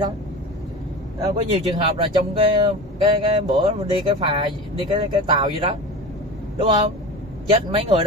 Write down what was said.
Có nhiều trường hợp là trong cái bữa đi cái phà, đi cái tàu gì đó, đúng không, chết mấy người.